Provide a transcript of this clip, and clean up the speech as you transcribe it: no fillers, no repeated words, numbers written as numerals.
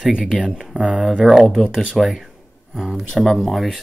Think again. They're all built this way. Some of them obviously.